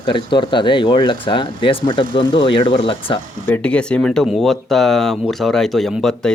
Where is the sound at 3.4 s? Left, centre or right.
Centre.